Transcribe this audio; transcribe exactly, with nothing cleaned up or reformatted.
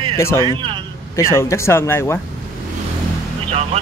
Cái sườn, cái sườn chắc sơn đây quá. Cái sườn.